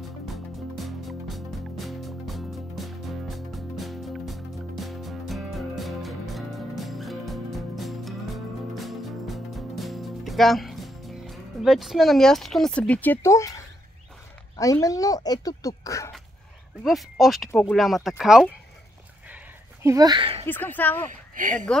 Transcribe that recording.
Така, вече сме на мястото на събитието, а именно ето тук, в още по-голямата кал. Ива. Искам само.